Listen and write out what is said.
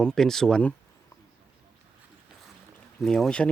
ผมเป็นสวน เหนียวชนิด